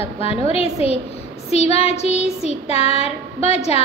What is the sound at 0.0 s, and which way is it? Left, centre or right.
A woman's voice, left.